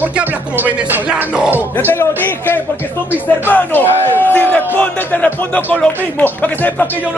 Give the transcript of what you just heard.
¿Por qué hablas como venezolano? Ya te lo dije, porque son mis hermanos. Si responden, te respondo con lo mismo, para que sepas que yo no.